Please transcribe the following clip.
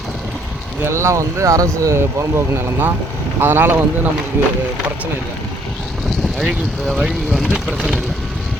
இதெல்லாம் வந்து அரசு புறம்போக்கு நிலம் தான். அதனால் வந்து நமக்கு பிரச்சனை இல்லை. வழிக்கு வந்து பிரச்சனை இல்லை.